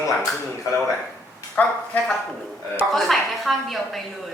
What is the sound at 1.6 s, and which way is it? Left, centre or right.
Speech, left.